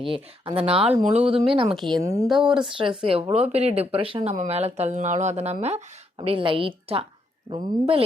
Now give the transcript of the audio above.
அந்த நாள் முழுவதுமே நமக்கு எந்த ஒரு ஸ்ட்ரெஸ், எவ்வளோ பெரிய டிப்ரெஷன் நம்ம மேலே தள்ளினாலும் அதை நம்ம அப்படியே லைட்டாக ரொம்ப.